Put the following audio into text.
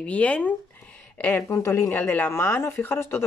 Bien, el punto lineal de la mano, fijaros todo.